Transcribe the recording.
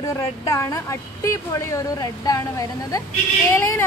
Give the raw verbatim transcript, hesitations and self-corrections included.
ഒരു റെഡ് ആണ്, അടിപൊളി ഒരു റെഡ് ആണ് വരുന്നത്. ഏലൈൻ.